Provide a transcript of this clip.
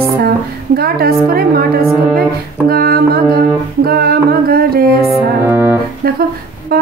সা, গা টাচ করে মা টাচ করবে, গা মা গা, গা মা গা রে সা। দেখো।